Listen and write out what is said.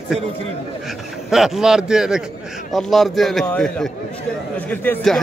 الله يرضي عليك، الله يرضي عليك.